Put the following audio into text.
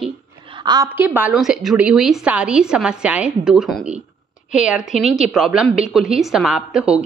आपके बालों से जुड़ी हुई सारी समस्याएं दूर होंगी। हेयर थिनिंग की प्रॉब्लम बिल्कुल ही समाप्त होगी।